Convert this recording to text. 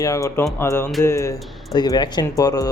ஆகட்டும், அதை வந்து அதுக்கு வேக்சின் போடுறதோ.